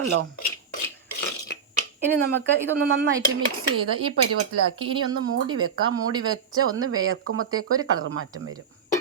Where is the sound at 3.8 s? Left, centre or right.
Right.